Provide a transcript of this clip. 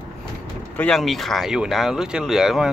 ก็ยังมีขายอยู่นะหรือจะเหลือประมาณ